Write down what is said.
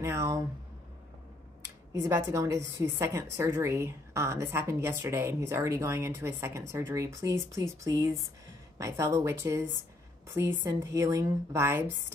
Now. He's about to go into his second surgery. This happened yesterday, and he's already going into his second surgery. Please, please, please, my fellow witches, please send healing vibes.